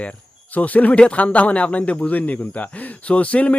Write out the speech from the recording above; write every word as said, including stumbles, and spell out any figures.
Social মিডিয়াত খান্দা মানে আপনার বুঝেন নি কোনটা সোশ্যাল।